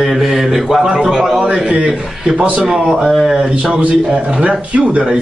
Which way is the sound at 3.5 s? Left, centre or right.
Right.